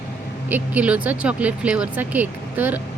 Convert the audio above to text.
1 किलोचा chocolate फ्लेवरचा cake. तर.